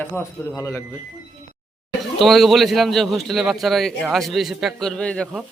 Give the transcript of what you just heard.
দেখো, আশা করি ভালো লাগবে। তোমাদেরকে বলেছিলাম যে হোস্টেলে বাচ্চারা আসবে, এসে প্যাক করবে। এই দেখো।